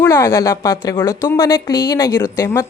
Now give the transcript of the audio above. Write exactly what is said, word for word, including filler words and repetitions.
ಆಗಲ್ಲ ಪಾತ್ರೆಗಳು, ತುಂಬಾ ಕ್ಲೀನಾಗಿರುತ್ತೆ. ಮತ್ತು.